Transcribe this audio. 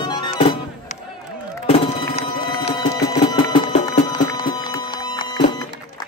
(no speech)